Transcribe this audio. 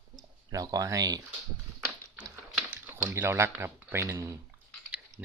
เราก็ให้ คนที่เรารักครับไปหนึ่ง